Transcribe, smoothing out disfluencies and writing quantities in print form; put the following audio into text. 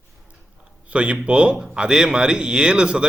so இப்போது அதே மாதிரி 7%